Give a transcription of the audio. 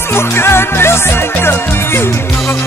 Mujeres un camino.